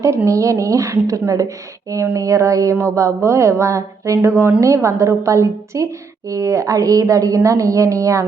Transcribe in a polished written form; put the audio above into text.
అంటే నీయే నీయే అంటున్నాడు. ఏం నీయరో ఏమో బాబోయ్, రెండు కొని 100 రూపాయలు ఇచ్చి ఏది అడిగినా నీయే నీయే.